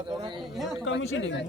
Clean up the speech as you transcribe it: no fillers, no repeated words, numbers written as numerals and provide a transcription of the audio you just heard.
Kami sini.